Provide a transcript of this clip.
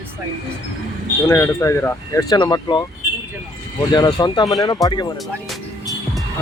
ಜೀವನ ನಡೆಸ್ತಾ ಇದ್ದೀರಾ. ಎಷ್ಟು ಜನ ಮಕ್ಕಳು? ಮೂರು ಜನ. ಸ್ವಂತ ಮನೆನೋ ಬಾಡಿಗೆ ಮನೆನೋ?